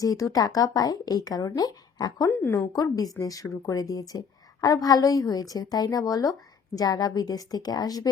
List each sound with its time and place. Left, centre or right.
0.0 s speech: left
2.3 s speech: left
2.7 s a woman's voice: left